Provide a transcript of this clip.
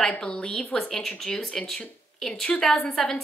I believe was introduced in 2017.